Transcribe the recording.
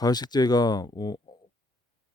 가을 식재가.